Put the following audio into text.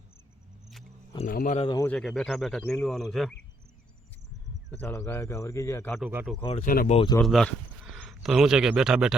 અને અમારે તો શું છે કે બેઠા બેઠા જ નીંદવાનું છે. તો ચાલો, ગાય ગા વર્ગી જાય. ઘાટું ઘાટું ખડ છે ને બહુ જોરદાર. તો શું છે કે બેઠા બેઠા.